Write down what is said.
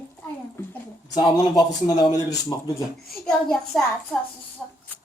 Aynen. Sen ablanın wafflesından devam edebilirsin. Bak bu da güzel. Yok yok, sağ ol, sağ ol, sağ ol.